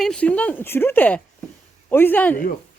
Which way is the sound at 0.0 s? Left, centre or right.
Centre.